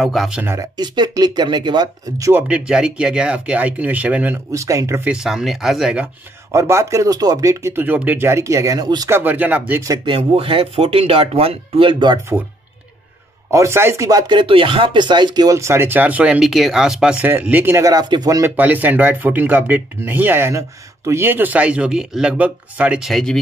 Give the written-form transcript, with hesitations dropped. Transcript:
का ऑप्शन आ रहा है। इस पर क्लिक करने के बाद जो अपडेट जारी किया गया है आपके iQOO 7 में उसका इंटरफेस सामने आ जाएगा। और बात करें दोस्तों अपडेट की, तो जो अपडेट जारी किया गया है ना उसका वर्जन आप देख सकते हैं वो है 14.1 12.4। और साइज़ की बात करें तो यहाँ पे साइज़ केवल 450 MB के आसपास है, लेकिन अगर आपके फ़ोन में पहले से एंड्रॉयड 14 का अपडेट नहीं आया है ना तो ये जो साइज़ होगी लगभग 6.5 GB।